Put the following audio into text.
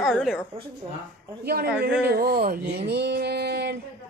26。阳的26，阴的。